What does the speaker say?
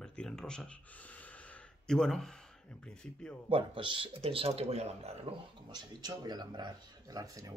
Convertir en rosas. Y bueno, en principio... Bueno, pues he pensado que voy a alambrarlo. Como os he dicho, voy a alambrar el arce.